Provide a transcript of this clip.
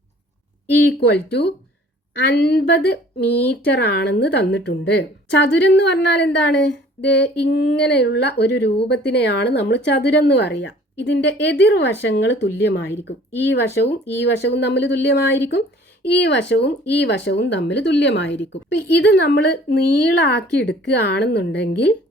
equal to 50 metre ആണെന്ന് തന്നിട്ടുണ്ട്. ചതുരം എന്ന് പറഞ്ഞാൽ എന്താണ്? ഇത് ഇങ്ങനെയുള്ള ഒരു രൂപത്തിനെയാണ് നമ്മൾ ചതുരം എന്ന് പറയുക. ഇതിന്റെ എതിർവശങ്ങൾ തുല്യമായിരിക്കും. ഈ വശവും ഈ വശവും തമ്മിൽ തുല്യമായിരിക്കും. ഈ വശവും ഈ വശവും തമ്മിൽ തുല്യമായിരിക്കും. ഇത് നമ്മൾ നീളാക്കി എടുക്കുകയാണെന്നുണ്ടെങ്കിൽ